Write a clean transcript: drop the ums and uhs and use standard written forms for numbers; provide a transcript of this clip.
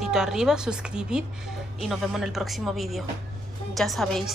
Arriba, suscribid y nos vemos en el próximo vídeo. Ya sabéis.